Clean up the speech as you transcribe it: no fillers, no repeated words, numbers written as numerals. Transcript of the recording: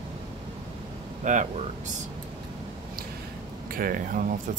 That works. Okay, I don't know if that's